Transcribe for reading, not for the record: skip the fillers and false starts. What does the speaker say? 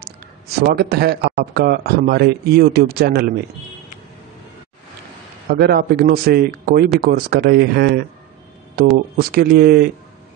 स्वागत है आपका हमारे YouTube channel में। अगर आप इग्नू से कोई भी कोर्स कर रहे हैं तो उसके लिए।